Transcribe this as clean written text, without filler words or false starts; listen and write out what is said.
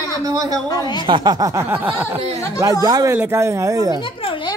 Mejor jabón. Las llaves le caen a ella. No hay problema.